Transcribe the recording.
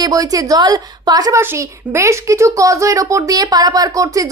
বইছে জল, পাশাপাশি বেশ কিছু কজওয়ের ওপর দিয়ে পারাপার করছে।